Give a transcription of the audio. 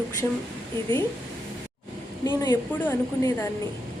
వృక్షం ఇది. నేను ఎప్పుడు అనుకునేదాన్ని.